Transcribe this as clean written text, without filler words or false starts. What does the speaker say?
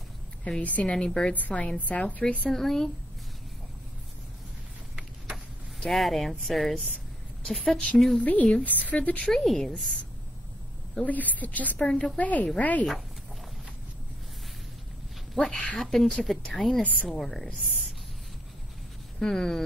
Have you seen any birds flying south recently? Dad answers, to fetch new leaves for the trees. The leaves that just burned away, right? What happened to the dinosaurs?